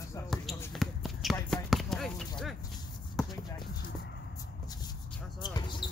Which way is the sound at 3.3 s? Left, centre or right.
Centre.